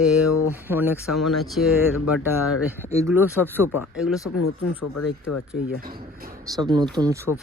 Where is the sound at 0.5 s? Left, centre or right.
Centre.